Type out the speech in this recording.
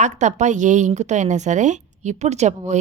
Black తప్ప ఏ ఇంకుతో అయినా సరే ఇప్పుడు చెప్పబోయే.